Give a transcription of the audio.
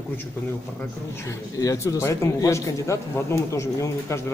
Накручивает, он ее прокручивает. И отсюда Поэтому ваш кандидат в одном и том же, и он каждый